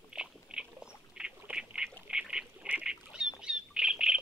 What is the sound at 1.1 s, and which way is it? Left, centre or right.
Duck, centre.